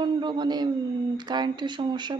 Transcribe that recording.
মানে কারেন্টের সমস্যা।